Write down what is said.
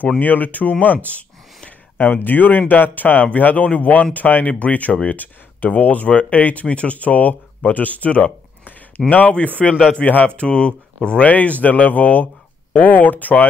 For nearly 2 months. And during that time, we had only one tiny breach of it. The walls were 8 meters tall, but it stood up. Now we feel that we have to raise the level or try.